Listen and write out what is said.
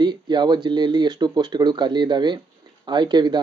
ಯಾವ ಜಿಲ್ಲೆಯಲ್ಲಿ ಎಷ್ಟು ಪೋಸ್ಟ್ಗಳು ಖಾಲಿ ಇದ್ದಾವೆ, ಆಯ್ಕೆ ವಿಧಾನ.